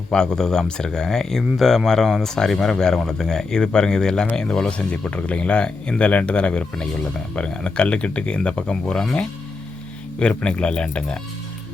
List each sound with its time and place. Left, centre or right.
0.1 s speech: centre
4.9 s speech: left
6.1 s speech: left
10.2 s speech: left